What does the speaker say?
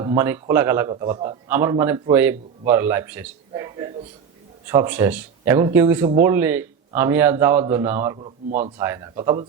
মানে খোলা খালা কথাবার্তা। আমার মানে পুরো লাইফ শেষ, সব শেষ। এখন কেউ কিছু বললে আমি আর যাওয়ার জন্য আমার কোনো মন চায় না, কথা বলছি।